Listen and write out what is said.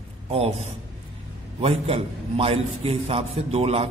Of vehicle miles के हिसाब से 2 लाख।